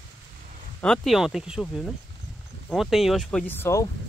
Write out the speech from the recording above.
Anteontem que choveu, né? Ontem e hoje foi de sol.